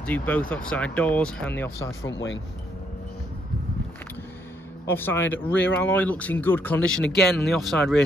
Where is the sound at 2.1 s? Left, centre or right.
Left.